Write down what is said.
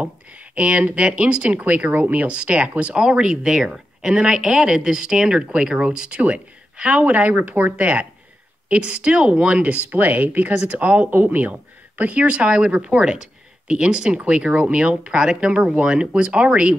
And that instant Quaker oatmeal stack was already there. And then I added this standard Quaker Oats to it. How would I report that? It's still one display because it's all oatmeal, but here's how I would report it. The instant Quaker oatmeal, product number 1, was already